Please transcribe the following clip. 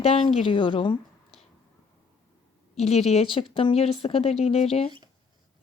Giriyorum. İleriye çıktım, yarısı kadar ileri.